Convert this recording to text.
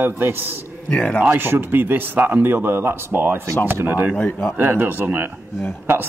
This. Yeah, I should be this, that, and the other. That's what I think he's going to do. Right, that, yeah, it does, doesn't it? Yeah. That's